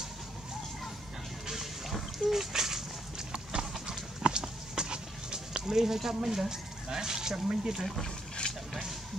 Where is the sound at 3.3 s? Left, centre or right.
Right.